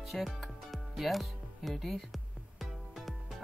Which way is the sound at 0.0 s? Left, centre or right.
Centre.